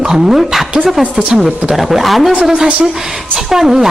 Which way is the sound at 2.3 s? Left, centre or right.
Right.